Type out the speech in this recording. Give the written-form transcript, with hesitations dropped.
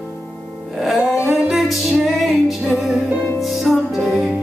And exchange it someday.